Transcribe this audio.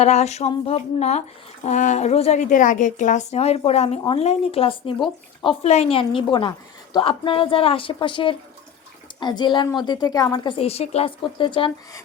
দ্বারা সম্ভব না রোজার ঈদের আগে ক্লাস নেওয়া। এরপরে আমি অনলাইনে ক্লাস নিব, অফলাইনে আর নিব না। তো আপনারা যারা আশেপাশের জেলার মধ্যে থেকে আমার কাছে এসে ক্লাস করতে চান,